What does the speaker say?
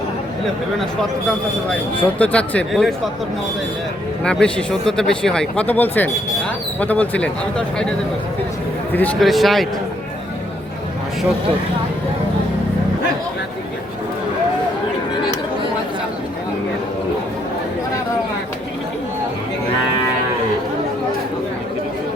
হবে না, 70 দাম চাচ্ছে ভাই। 70 চাচ্ছে। 70 নেওয়া যায়। না বেশি, 70 তো বেশি হয়। কত বলছেন? কত বলছিলেন? আমি তো 60,000 বলছি, 30। 30 করে 60 আর 70।